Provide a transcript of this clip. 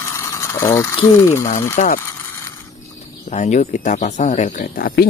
Oke, mantap. Lanjut kita pasang rel kereta apinya.